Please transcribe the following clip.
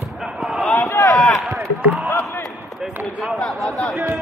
Love that. Well done.